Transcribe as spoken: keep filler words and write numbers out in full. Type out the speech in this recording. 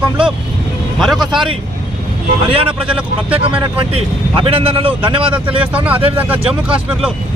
మరొకసారి హర్యానా ప్రజలకు ప్రత్యేకమైనటువంటి అభినందనలు, ధన్యవాదాలు తెలియజేస్తాను. అదేవిధంగా జమ్మూ కాశ్మీర్లో.